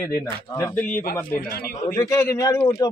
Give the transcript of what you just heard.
देना, निर्दलीय को मत देना। वो देखे कि न्याड़ी वो तो।